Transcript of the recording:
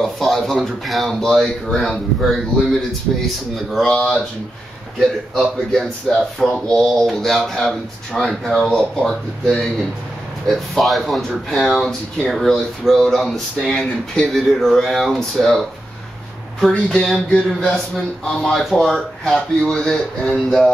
A 500-pound bike around a very limited space in the garage and get it up against that front wall without having to try and parallel park the thing. And at 500 pounds, you can't really throw it on the stand and pivot it around. So pretty damn good investment on my part. Happy with it, and